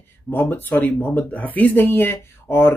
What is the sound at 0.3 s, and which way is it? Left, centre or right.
Speech, left.